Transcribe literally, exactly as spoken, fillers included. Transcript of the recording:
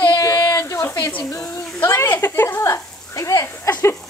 And do a fancy move. Go like this. Do the hula. Like this.